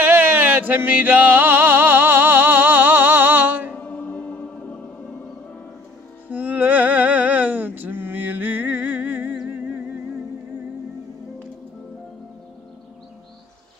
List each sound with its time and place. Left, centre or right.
0.0 s music: right
3.7 s music: centre
6.3 s a sound: right
9.5 s music: right